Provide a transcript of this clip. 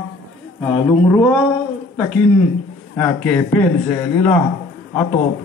Lungrual takin ke pen zel ila a tawp.